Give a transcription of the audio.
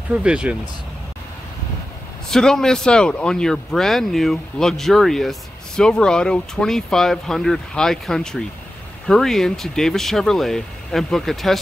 Provisions. So don't miss out on your brand new, luxurious Silverado 2500 High Country. Hurry in to Davis Chevrolet and book a test